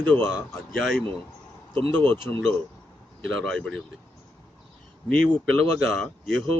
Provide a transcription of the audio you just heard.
8వ అధ్యాయము 9వ వచనంలో ఇలా రాయబడి ఉంది. నీవు పిలవగా యెహోవా.